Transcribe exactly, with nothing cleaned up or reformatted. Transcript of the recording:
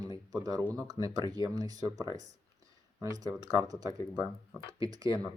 Подарунок, неприємний сюрприз. Знаєте, от карта так якби от підкинута.